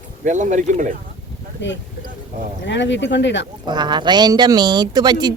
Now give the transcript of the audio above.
വെള്ളം വലിക്കുമ്പോഴേ അങ്ങനെയാണ് വീട്ടിൽ കൊണ്ടിടാം. പറ എന്റെ മേത്ത് പറ്റി.